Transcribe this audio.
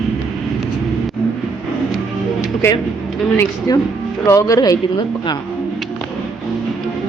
Okay, നമ്മൾ next vlogger കഴിക്കുന്നത് കാണാം.